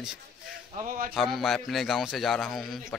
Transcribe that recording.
मैं अपने गांव से जा रहा हूं।